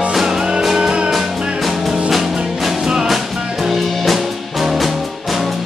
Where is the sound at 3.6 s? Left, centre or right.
Centre.